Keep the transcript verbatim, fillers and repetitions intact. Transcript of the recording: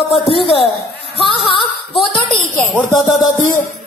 पापा ठीक है? हाँ हाँ वो तो ठीक है। और दादा दादी?